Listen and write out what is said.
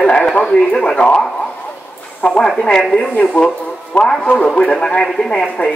Lệ là có ghi rất là rõ, không quá 29 em, nếu như vượt quá số lượng quy định là 29 em thì.